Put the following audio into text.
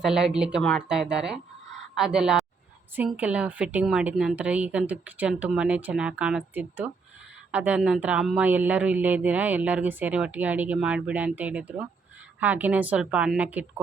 ಎಲ್ಲ ಇಡಲಿಕ್ಕೆ ಮಾಡ್ತಾ ಇದ್ದಾರೆ. ಅದೆಲ್ಲ ಸಿಂಕೆಲ್ಲ ಫಿಟ್ಟಿಂಗ್ ಮಾಡಿದ ನಂತರ ಈಗಂತೂ ಕಿಚನ್ ತುಂಬಾ ಚೆನ್ನಾಗಿ ಕಾಣುತ್ತಿತ್ತು. ಅದಾದ ನಂತರ ಅಮ್ಮ ಎಲ್ಲರೂ ಇಲ್ಲೇ ಇದ್ದೀರಾ, ಎಲ್ಲರಿಗೂ ಸೇರಿ ಒಟ್ಟಿಗೆ ಅಡುಗೆ ಮಾಡಿಬಿಡು ಅಂತ ಹೇಳಿದರು. ಹಾಗೆಯೇ ಸ್ವಲ್ಪ ಅನ್ನಕ್ಕೆ.